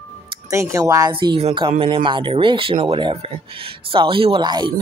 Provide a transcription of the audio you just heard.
Thinking, why is he even coming in my direction or whatever? So he was like,